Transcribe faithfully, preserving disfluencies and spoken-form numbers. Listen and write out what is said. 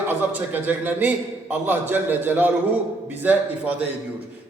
Azap çekeceklerini Allah Celle Celaluhu bize ifade ediyor.